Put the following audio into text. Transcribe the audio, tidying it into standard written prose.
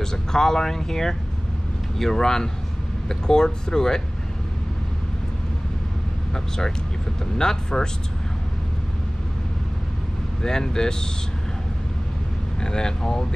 There's a collar in here. You run the cord through it. Oh, sorry, you put the nut first, then this, and then all